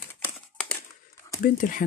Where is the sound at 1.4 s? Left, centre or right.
Left.